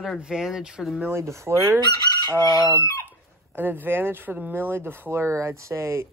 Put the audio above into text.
Another advantage for the Millie DeFleur. An advantage for the Millie DeFleur, I'd say,